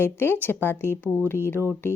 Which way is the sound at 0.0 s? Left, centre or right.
Left.